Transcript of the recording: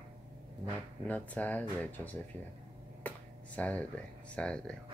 Not Saturday, Josephia. Saturday, Saturday.